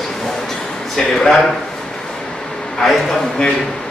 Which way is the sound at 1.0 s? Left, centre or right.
Centre.